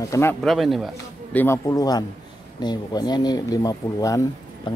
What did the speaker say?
Kena berapa ini, Mbak? 50-an. Nih pokoknya ini 50-an.